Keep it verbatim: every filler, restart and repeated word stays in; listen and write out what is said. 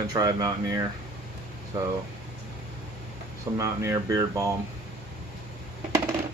Tried Mountaineer, so some Mountaineer beard balm.